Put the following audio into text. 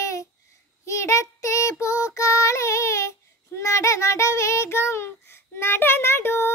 ഇടത്തെ പോക്കാളെ നട നട വേഗം നട നടോ.